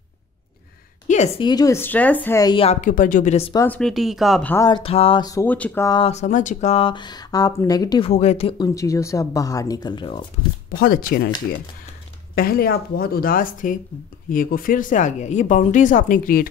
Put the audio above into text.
Yes, ये जो stress है, ये आपके ऊपर जो भी रिस्पॉन्सिबिलिटी का भार था, सोच का, समझ का, आप नेगेटिव हो गए थे, उन चीज़ों से आप बाहर निकल रहे हो। अब बहुत अच्छी एनर्जी है। पहले आप बहुत उदास थे, ये को फिर से आ गया। ये बाउंड्रीज आपने क्रिएट।